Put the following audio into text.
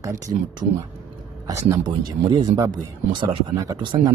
Kari tiri mutumwa asina mbonje. Mhuri yeZimbabwe, musara zvakanaka, tosangana.